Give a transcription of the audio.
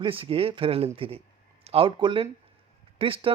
প্লেসিকে ফেরালেন তিনি। আউট করলেন ট্রিস্টান।